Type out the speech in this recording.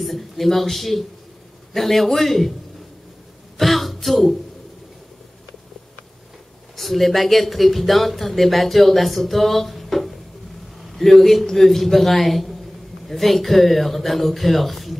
Les marchés, dans les rues, partout. Sous les baguettes trépidantes des batteurs d'Assotor, le rythme vibrait, vainqueur dans nos cœurs fidèles.